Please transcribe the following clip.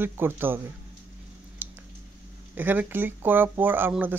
Click করতে হবে। এখানে ক্লিক করার পর আপনাদের